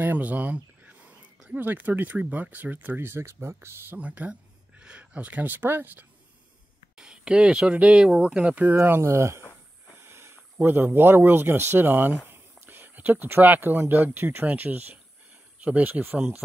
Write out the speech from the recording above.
Amazon. I think it was like 33 bucks or 36 bucks, something like that. I was kind of surprised. Okay, so today we're working up here on the where the water wheel is going to sit on. I took the Trackhoe and dug two trenches. So basically from